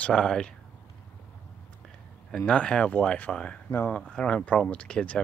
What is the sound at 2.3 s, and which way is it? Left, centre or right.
Speech, centre.